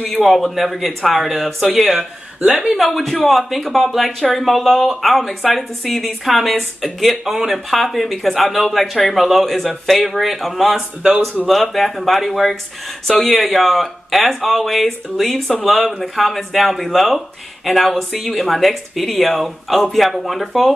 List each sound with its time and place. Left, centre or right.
0.2 s speech: centre